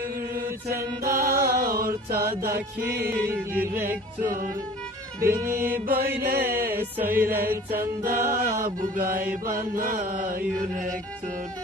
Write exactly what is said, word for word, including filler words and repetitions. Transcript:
Yürüten de ortadaki direktör. Beni böyle söyleten de bu gaybana yürektür.